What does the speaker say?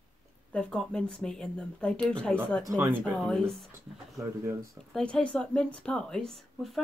They've got mincemeat in them. They do taste like mince pies. Load of the other stuff. They taste like mince pies with